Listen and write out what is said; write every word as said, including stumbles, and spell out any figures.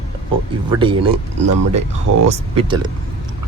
അപ്പോൾ ഇവിടെയാണ് നമ്മുടെ ഹോസ്പിറ്റൽ.